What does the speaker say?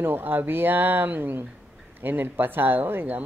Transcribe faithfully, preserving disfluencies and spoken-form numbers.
Bueno, había en el pasado, digamos,